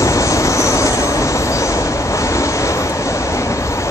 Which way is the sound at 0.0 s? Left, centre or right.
Left.